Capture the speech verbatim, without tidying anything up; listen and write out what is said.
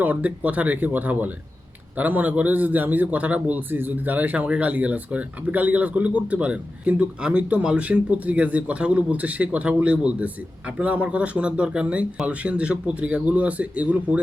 অর্ধেক কথা রেখে কথা বলে। তারা মনে করে যদি আমি যে কথাটা বলছি, যদি তারা এসে আমাকে গালিগালাজ করে, আপনি গালিগালাজ করলে করতে পারেন, কিন্তু আমি তো মালয়েশিয়ান পত্রিকা যে কথাগুলো বলছে সেই কথাগুলোই বলতেছি। আপনারা আমার কথা শোনার দরকার নেই। মালয়েশিয়ান যেসব পত্রিকাগুলো আছে এগুলো পড়ে।